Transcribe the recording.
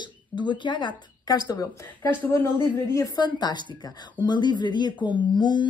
Do Aqui à Gato. Cá estou eu. Cá estou eu na Livraria Fantástica. Uma livraria com